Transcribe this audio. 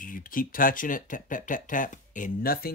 You keep touching it, tap, tap, tap, tap, and nothing.